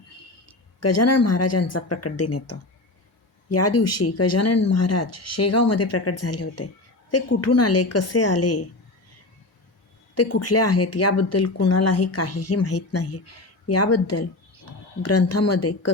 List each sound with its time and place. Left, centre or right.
0.4 s speech: left
10.2 s speech: left